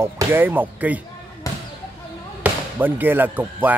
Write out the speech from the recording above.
Một ghế một kỳ. Bên kia là cục vàng.